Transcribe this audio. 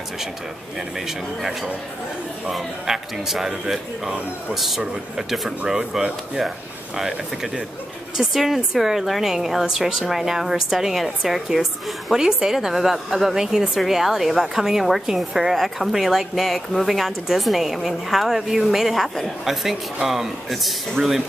Transition to animation, actual acting side of it was sort of a different road, but yeah, I think I did. To students who are learning illustration right now, who are studying it at Syracuse, what do you say to them about making this a reality, about coming and working for a company like Nick, moving on to Disney? I mean, how have you made it happen? I think it's really important.